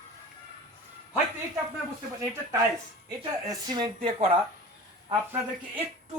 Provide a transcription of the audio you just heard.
হয়তো এটা আপনারা বুঝতে পারেন, এটা টাইলস, এটা সিমেন্ট দিয়ে করা। আপনাদেরকে একটু।